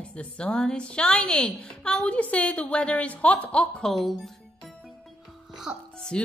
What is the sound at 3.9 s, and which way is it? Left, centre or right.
Music, centre.